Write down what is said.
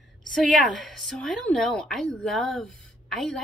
So yeah, so I don't know. I like